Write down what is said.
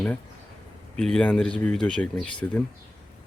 Bilgilendirici bir video çekmek istedim.